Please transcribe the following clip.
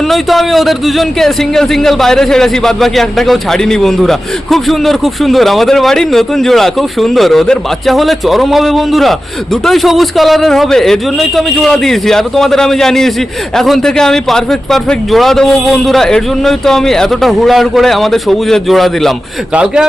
জন্যই তো আমি ওদের দুজনকে সিঙ্গেল সিঙ্গেল বাইরে ছেড়েছি, বাদ বাকি একটাকেও ছাড়িনি বন্ধুরা। খুব সুন্দর, খুব সুন্দর, আমাদের বাড়ির নতুন জোড়া, খুব সুন্দর। ওদের বাচ্চা হলে চরম হবে বন্ধুরা, দুটোই সবুজ কালারের হবে, এর জন্যই তো আমি জোড়া দিয়েছি। আর তোমাদের আমি জানিয়েছি এখন থেকে আমি পারফেক্ট পারফেক্ট জোড়া দেবো বন্ধুরা, এর জন্যই তো আমি এতটা হুড়াহুড় করে আমাদের সবুজের জোড়া দিলাম। কালকে।